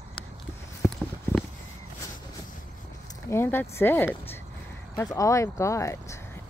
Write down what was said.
And that's it. That's all I've got.